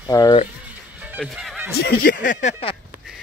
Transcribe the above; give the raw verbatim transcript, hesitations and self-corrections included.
All right. Yeah.